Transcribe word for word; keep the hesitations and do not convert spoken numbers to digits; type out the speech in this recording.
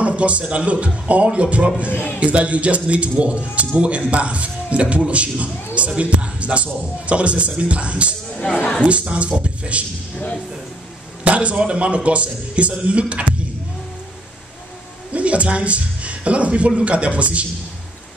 Of God said that, look, all your problem is that you just need to what? To go and bath in the pool of Shiloh seven times. That's all. Somebody say seven times. Which stands for perfection. That is all the man of God said. He said, look at him. Many a times, a lot of people look at their position.